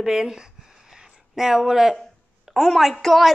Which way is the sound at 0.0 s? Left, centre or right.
Centre.